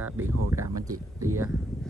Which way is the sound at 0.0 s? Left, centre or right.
Centre.